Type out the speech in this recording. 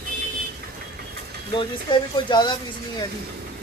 लो जी, इस पर भी कोई ज़्यादा पीस नहीं है जी।